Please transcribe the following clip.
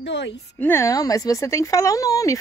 2. Não, mas você tem que falar o nome.